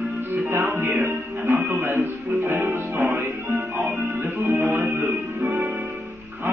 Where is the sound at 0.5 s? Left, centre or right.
Right.